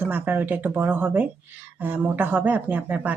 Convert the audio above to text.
আপনার ওইটা একটু বড় হবে, মোটা হবে, আপনি আপনার।